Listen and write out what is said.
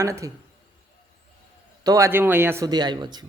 નથી, તો આજે હું અહીંયા સુધી આવ્યો છું.